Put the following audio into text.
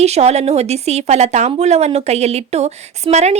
ಶಾಲನ್ನು ಹೊದಿಸಿ ಫಲ ತಾಂಬೂಲವನ್ನು ಕೈಯಲ್ಲಿಟ್ಟು ಸ್ಮರಣೆ.